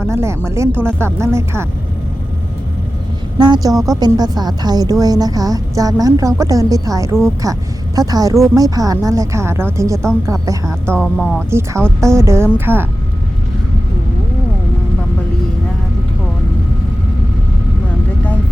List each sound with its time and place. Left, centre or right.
0.1 s a woman's voice: centre
3.3 s a woman's voice: centre
10.9 s speech: centre
11.9 s a woman's voice: centre